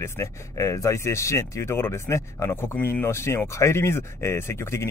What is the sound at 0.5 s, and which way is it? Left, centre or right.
Speech, left.